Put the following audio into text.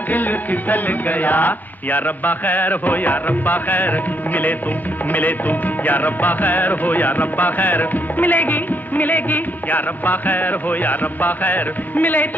दिल फिसल गया। या रब्बा खैर हो या रब्बा खैर, मिले तू मिले तू, या रब्बा खैर हो या रब्बा खैर, मिलेगी मिलेगी, या रब्बा खैर हो या रब्बा खैर, मिले।